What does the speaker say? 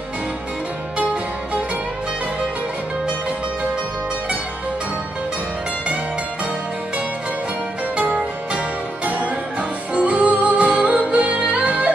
I'm a fool, but I